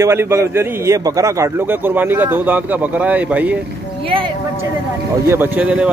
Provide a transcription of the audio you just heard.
ये वाली बकरी, ये बकरा काट लोगे कुर्बानी का, 2 दांत का बकरा है भाई। ये बच्चे देने वाले। और ये बच्चे देने।